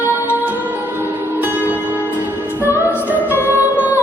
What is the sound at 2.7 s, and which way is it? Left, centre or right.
Music, right.